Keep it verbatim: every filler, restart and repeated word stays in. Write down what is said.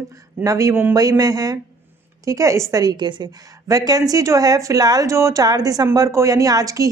नवी मुंबई में है, ठीक है। इस तरीके से वैकेंसी जो है फ़िलहाल जो चार दिसंबर को यानी आज की।